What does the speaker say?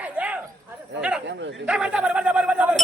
டேய், வருதா, வருதா, வருதா, வருதா.